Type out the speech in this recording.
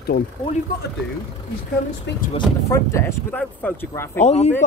Done. All you've got to do is come and speak to us at the front desk without photographing our vehicle.